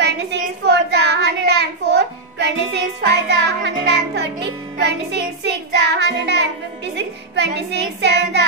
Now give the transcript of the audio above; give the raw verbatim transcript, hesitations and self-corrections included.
Twenty-six four za hundred and four, twenty-six five za hundred and thirty, twenty-six six za hundred and fifty-six, twenty-six seven za.